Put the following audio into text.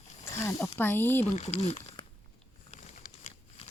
ขานออกไปเบิ่งกลุ่มนี้